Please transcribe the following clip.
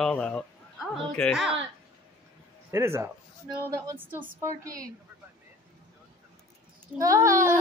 All out. Oh, Okay. It's not. It is out. No, that one's still sparking. Ah!